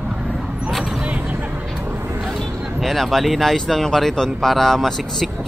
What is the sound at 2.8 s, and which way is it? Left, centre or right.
Speech, centre.